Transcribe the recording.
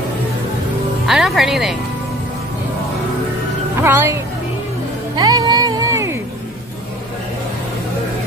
I'm not for anything. I'm probably. Hey, hey, hey!